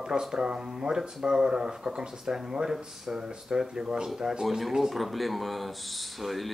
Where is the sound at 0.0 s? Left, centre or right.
Centre.